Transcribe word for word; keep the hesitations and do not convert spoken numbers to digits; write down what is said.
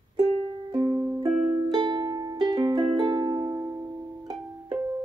(no speech)